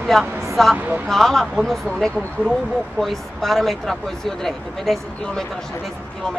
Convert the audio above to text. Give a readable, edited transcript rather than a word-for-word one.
Sa lokala, odnosno u nekom krugu parametra koji si odredite, 50 km, 60 km.